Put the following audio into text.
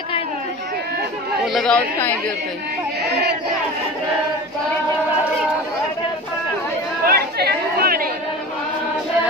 वो लगाओ कहीं भी और कहीं।